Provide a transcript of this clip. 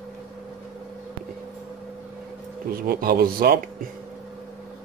تظبطها بالظبط.